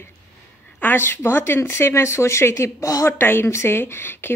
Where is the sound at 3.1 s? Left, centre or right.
Left.